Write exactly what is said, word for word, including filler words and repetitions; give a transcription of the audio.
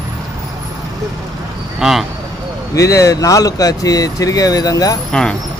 ఆ, వీరే నాలుక చి- చిరిగే విధంగా. ఆ.